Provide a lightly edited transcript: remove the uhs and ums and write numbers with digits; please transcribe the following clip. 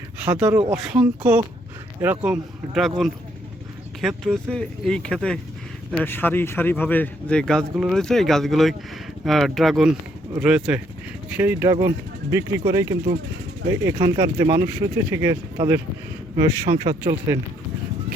হাজারো অসংখ্য এরকম ড্রাগন ক্ষেত রয়েছে। এই ক্ষেতে সারি সারিভাবে যে গাছগুলো রয়েছে, এই গাছগুলোই ড্রাগন রয়েছে। সেই ড্রাগন বিক্রি করেই কিন্তু এখানকার যে মানুষ রয়েছে সেখানে তাদের সংসার চলছেন।